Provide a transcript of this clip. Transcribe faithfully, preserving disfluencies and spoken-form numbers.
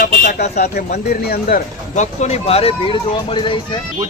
પતાકા સાથે મંદિરની અંદર ભક્તોની ભારે ભીડ જોવા મળી રહી છે.